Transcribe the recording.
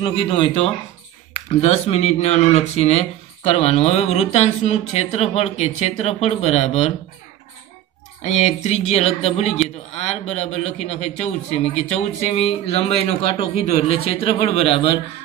કીધું હોય તો 10 મિનિટને અનુલક્ષીને કરવાનું. હવે વૃત્તાંશનું ક્ષેત્રફળ કે ક્ષેત્રફળ બરાબર, અહીંયા એક ત્રિજ્યા લખતા ભૂલી ગયા, તો આર બરાબર લખી નાખે 14 સેમી, કે 14 સેમી લંબાઈનો કાંટો કીધો એટલે ક્ષેત્રફળ બરાબર.